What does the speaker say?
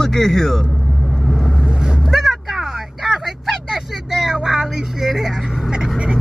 Look at here. Look at God. God say, take that shit down while Alicia in here.